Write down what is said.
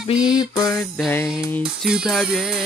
Happy birthday to Patrick.